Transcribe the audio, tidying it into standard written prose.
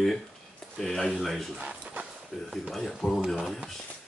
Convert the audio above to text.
Que hay en la isla. Es decir, vaya por donde vayas.